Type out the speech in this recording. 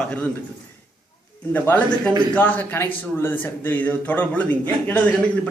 பார்க்கறது இருக்குது. இந்த வலது கண்ணுக்காக கனெக்ஷன் உள்ளது, இது தொடர்புள்ளது இங்கே, இடது கண்ணுக்கு.